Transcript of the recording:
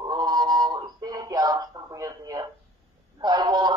isteyerek yazmıştım bu yazıyı. Kaybolma.